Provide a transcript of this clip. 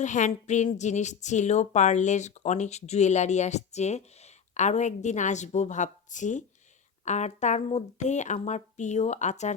Hand print জিনিস ছিল, পার্লের অনেক জুয়েলারি আসছে। আরও একদিন আসবো ভাবছি। আর তার মধ্যেই আমার প্রিয় আচার।